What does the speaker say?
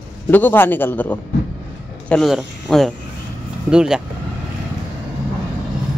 डुगू बाहर निकल उधर को, चल उधर उधर दूर जा।